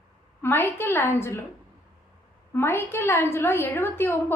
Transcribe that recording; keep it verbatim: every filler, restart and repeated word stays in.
Michael Angelo. Michael Angelo எழுபத்தி ஒம்பது.